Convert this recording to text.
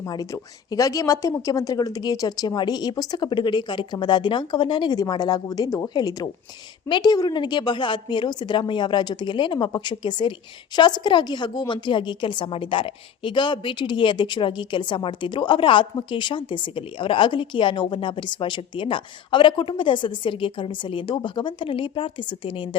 ಮಾಡಿದ್ರು. ಹೀಗಾಗಿ ಮತ್ತೆ ಮುಖ್ಯಮಂತ್ರಿಗಳೊಂದಿಗೆ ಚರ್ಚೆ ಮಾಡಿ ಈ ಪುಸ್ತಕ ಬಿಡುಗಡೆ ಕಾರ್ಯಕ್ರಮದ ದಿನಾಂಕವನ್ನು ನಿಗದಿ ಮಾಡಲಾಗುವುದೆಂದು ಹೇಳಿದರು. ಮೇಟಿಯವರು ನನಗೆ ಬಹಳ ಆತ್ಮೀಯರು. ಸಿದ್ದರಾಮಯ್ಯ ಅವರ ಜೊತೆಯಲ್ಲೇ ನಮ್ಮ ಪಕ್ಷಕ್ಕೆ ಸೇರಿ ಶಾಸಕರಾಗಿ ಹಾಗೂ ಮಂತ್ರಿಯಾಗಿ ಕೆಲಸ ಮಾಡಿದ್ದಾರೆ. ಈಗ ಬಿಟಿಡಿಎ ಅಧ್ಯಕ್ಷರಾಗಿ ಕೆಲಸ ಮಾಡುತ್ತಿದ್ದರು. ಅವರ ಆತ್ಮಕ್ಕೆ ಶಾಂತಿ ಸಿಗಲಿ, ಅವರ ಅಗಲಿಕೆಯ ನೋವನ್ನ ಭರಿಸುವ ಶಕ್ತಿಯನ್ನ ಅವರ ಕುಟುಂಬದ ಸದಸ್ಯರಿಗೆ ಕರುಣಿಸಲಿ ಎಂದು ಭಗವಂತನಲ್ಲಿ ಪ್ರಾರ್ಥಿಸುತ್ತೇನೆ ಎಂದರು.